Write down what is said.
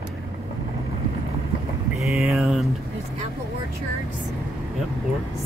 And there's apple orchards. Yep, or